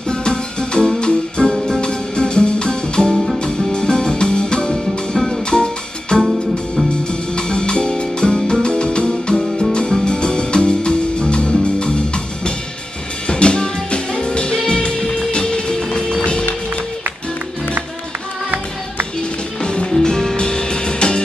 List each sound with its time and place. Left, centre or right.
0.1 s music: left
4.7 s music: centre
5.5 s music: left
13.3 s music: left
19.6 s music: left
19.9 s music: left